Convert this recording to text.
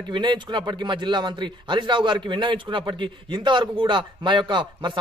విన్నవించుకున్నప్పటికీ, మా జిల్లా మంత్రి హరీష్ రావు గారికి విన్నవించుకున్నప్పటికీ ఇంతవరకు కూడా మా యొక్క మరి.